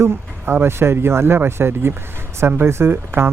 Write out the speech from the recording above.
റഷായിരിക്കും, നല്ല റഷായിരിക്കും. സൺറൈസ് കാണാൻ.